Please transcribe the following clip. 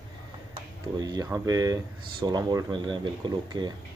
तो यहाँ पे 16 वोल्ट मिल रहे हैं, बिल्कुल ओके।